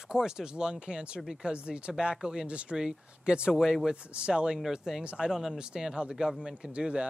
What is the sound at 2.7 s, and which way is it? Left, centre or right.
Speech, centre.